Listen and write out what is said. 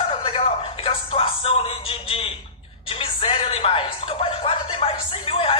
Naquela situação ali de miséria ali mais. Porque o pai de quadra tem mais de 100 mil reais.